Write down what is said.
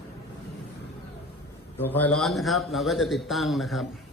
ตัวคอยล์ร้อนนะครับ เราก็จะติดตั้งนะครับ